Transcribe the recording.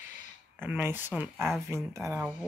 And my son Arvin that are.